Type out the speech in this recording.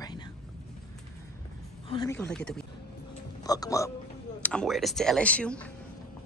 Right now. Oh, let me go look at the week. Fuck them up. I'm gonna wear this to LSU.